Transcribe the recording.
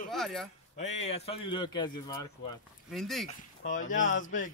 Várjál. Hé, hát felülről kezdjed, Márko, hát. Mindig? Ha nyáz még.